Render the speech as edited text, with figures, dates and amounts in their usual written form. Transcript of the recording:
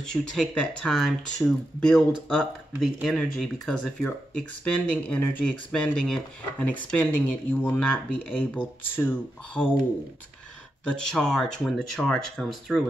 You take that time to build up the energy, because if you're expending energy, expending it and expending it, you will not be able to hold the charge when the charge comes through.